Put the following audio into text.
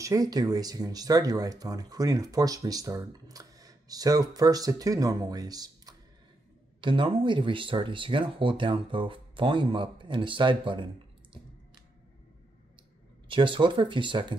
Show you three ways you can restart your iPhone, including a forced restart. So first, the two normal ways. The normal way to restart is you're going to hold down both volume up and the side button. Just hold for a few seconds.